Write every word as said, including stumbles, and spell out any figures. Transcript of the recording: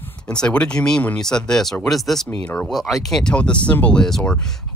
And say, what did you mean when you said this? Or what does this mean? Or, well, I can't tell what this symbol is, or